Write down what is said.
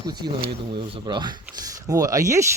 Ціну, я думаю, забрав. Вот. А є.